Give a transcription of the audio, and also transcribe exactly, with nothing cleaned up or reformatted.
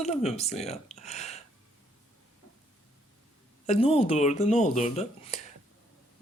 Hatırlamıyor musun ya? Ha, ne oldu orada? Ne oldu orada?